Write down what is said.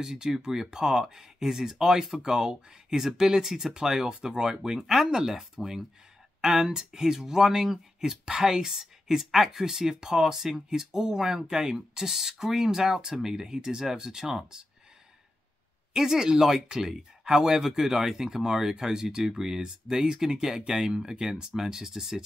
Cozier-Duberry apart is his eye for goal, his ability to play off the right wing and the left wing, and his running, his pace, his accuracy of passing, his all-round game just screams out to me that he deserves a chance. Is it likely, however good I think Amario Cozier-Duberry is, that he's going to get a game against Manchester City?